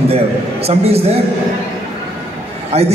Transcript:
There. Somebody is there? I think.